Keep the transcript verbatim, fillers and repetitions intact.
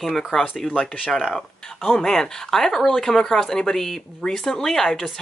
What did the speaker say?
Came across that you'd like to shout out? Oh man, I haven't really come across anybody recently. I've just